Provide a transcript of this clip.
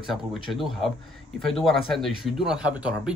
Example, which I do have, if I do want to send it, if you do not have it on